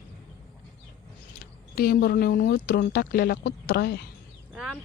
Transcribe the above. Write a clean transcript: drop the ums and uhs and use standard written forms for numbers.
टेंभुर्णीहून उतरून टाकलेला कुत्रा आहे.